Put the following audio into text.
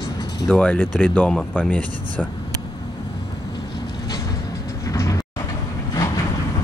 2 или 3 дома поместится.